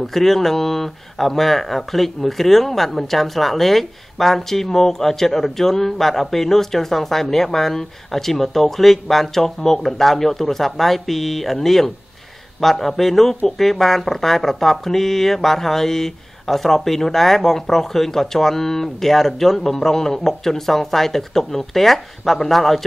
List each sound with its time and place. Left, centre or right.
0.0 s speech: centre